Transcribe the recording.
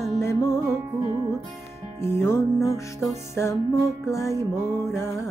Ne mogu i ono što sam mogla i morala.